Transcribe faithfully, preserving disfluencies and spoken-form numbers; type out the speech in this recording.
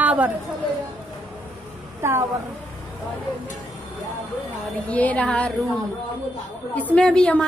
Tower tower और ये रहा रूम। इसमें भी हमारे।